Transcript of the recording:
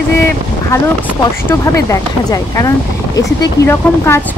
যে ভালো স্পষ্টভাবে দেখা যায়, কারণ এসিতে কীরকম কাঁচ।